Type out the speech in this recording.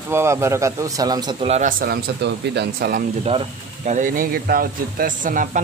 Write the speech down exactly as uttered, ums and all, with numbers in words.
Wabarakatuh. Salam satu laras, salam satu hobi, dan salam jedor. Kali ini kita uji tes senapan.